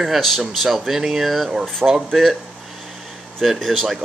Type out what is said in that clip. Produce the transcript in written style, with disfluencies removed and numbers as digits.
Has some salvinia or frogbit that is like